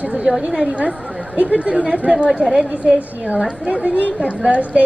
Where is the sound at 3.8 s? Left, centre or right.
Right.